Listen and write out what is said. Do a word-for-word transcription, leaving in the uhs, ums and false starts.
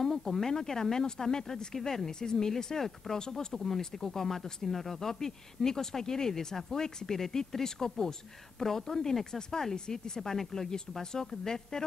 Κομμένο και ραμμένο στα μέτρα της κυβέρνησης, μίλησε ο εκπρόσωπος του Κομμουνιστικού Κόμματος στην Ροδόπη, Νίκος Φακυρίδης, αφού εξυπηρετεί τρεις σκοπούς. Πρώτον, την εξασφάλιση της επανεκλογής του ΠΑΣΟΚ. Δεύτερον,